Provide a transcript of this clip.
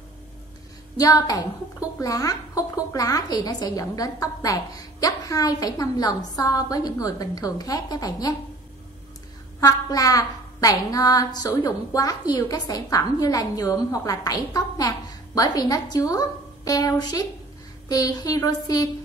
Do bạn hút thuốc lá thì nó sẽ dẫn đến tóc bạc gấp 2,5 lần so với những người bình thường khác các bạn nhé. Hoặc là bạn sử dụng quá nhiều các sản phẩm như là nhuộm hoặc là tẩy tóc nè, bởi vì nó chứa peroxide thì hydroxide.